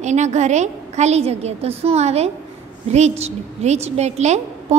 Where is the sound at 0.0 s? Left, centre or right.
Right.